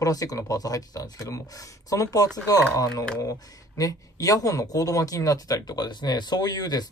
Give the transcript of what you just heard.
プラスチックのパーツ入ってたんですけども、そのパーツが、ね、イヤホンのコード巻きになってたりとかですね、そういうです。